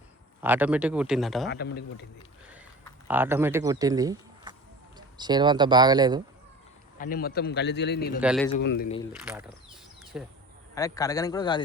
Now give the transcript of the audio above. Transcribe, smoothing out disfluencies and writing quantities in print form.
Automatic పుట్టిందట. Automatic పుట్టింది. Automatic పుట్టింది. చెరువు అంతా బాగలేదు. అన్ని మొత్తం గలీజ్ గలీజ్ నీళ్ళు. గలీజ్గా ఉంది నీళ్ళు, వాటర్. అదే కడగని కూడా కాదు.